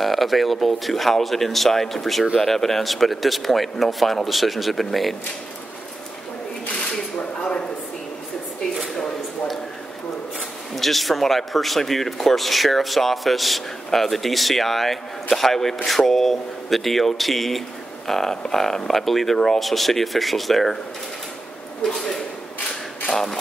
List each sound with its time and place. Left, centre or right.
0.0 s speech: centre
10.8 s speech: centre
21.8 s speech: centre
23.0 s a sound: centre